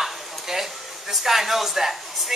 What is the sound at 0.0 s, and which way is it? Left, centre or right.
Speech, centre.